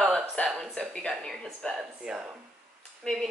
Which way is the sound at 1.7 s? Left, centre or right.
Centre.